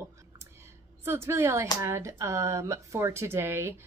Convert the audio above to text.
So it's really all I had for today.